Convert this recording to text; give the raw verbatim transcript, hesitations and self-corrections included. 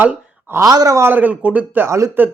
ஆதரவாளர்கள் கொடுத்த அழுத்த.